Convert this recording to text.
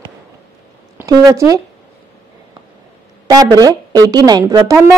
ଠିକ ଅଛି। ତାପରେ 89, ପ୍ରଥମ।